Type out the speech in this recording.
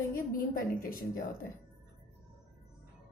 Beam penetration क्या होता है।